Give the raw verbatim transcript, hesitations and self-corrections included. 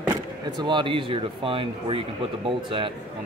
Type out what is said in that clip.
It's a lot easier to find where you can put the bolts at on.